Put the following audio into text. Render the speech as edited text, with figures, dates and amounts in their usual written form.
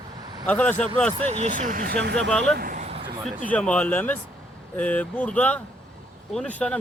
Arkadaşlar burası Yeşilyurt ilçemize bağlı Sütlüce mahallemiz. Burada 13 tane.